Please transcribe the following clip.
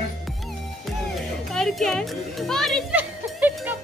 और क्या है? और इसमें।